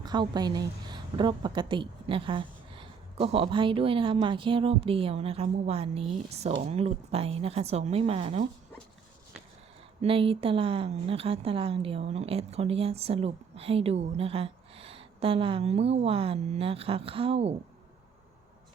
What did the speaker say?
เข้าไปในรอบปกตินะคะ ก็ขออภัยด้วยนะคะ มาแค่รอบเดียวนะคะ เมื่อวานนี้ 2 หลุดไปนะคะ 2 ไม่มาเนาะ ในตารางนะคะ ตารางเดี๋ยวน้องแอดขออนุญาตสรุปให้ดูนะคะ ตารางเมื่อวานนะคะเข้า